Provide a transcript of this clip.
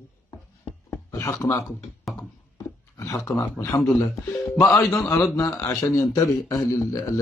الحق معكم، الحق معكم، الحمد لله. بقى أيضا أردنا عشان ينتبه أهل.